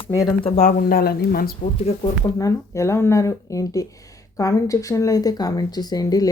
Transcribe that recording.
మీరంతా బాగుండాలని మనస్ఫూర్తిగా కోరుకుంటున్నాను. ఎలా ఉన్నారు ఏంటి? కామెంట్ సెక్షన్లో అయితే కామెంట్ చేసేయండి.